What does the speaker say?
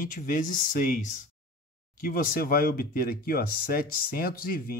Vezes 6, que você vai obter aqui, ó, 720.